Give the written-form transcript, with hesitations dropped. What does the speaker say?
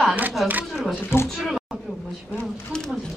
안 아파요. 소주를 마시고 독주를 밖에 못 마시고요. 소주만 잘.